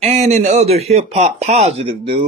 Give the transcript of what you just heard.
And in other hip-hop positive news,